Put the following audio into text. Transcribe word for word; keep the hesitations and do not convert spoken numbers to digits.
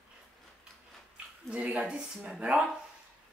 Delicatissime, però.